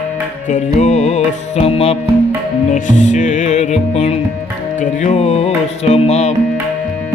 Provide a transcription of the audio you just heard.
કર્યો સમાપ્ત, નશેર પણ કર્યો સમાપ્ત.